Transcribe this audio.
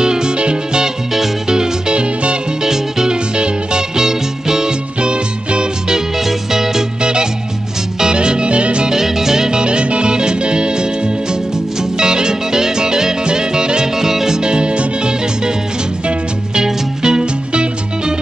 (no speech)